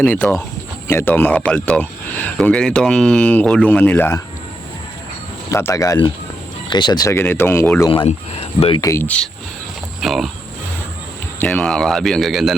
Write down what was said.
Ganito. Ito, makapal to. Kung ganito ang kulungan nila, tatagal kaysa sa ganitong kulungan, bird cage. Oh. Yan mga kahabi, ang gaganda.